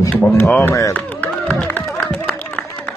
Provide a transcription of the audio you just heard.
Som han hette. Amel.